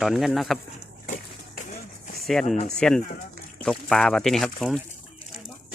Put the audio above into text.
ดอนเงินนะครับ เส้นตกปลาบัดนี้ครับผม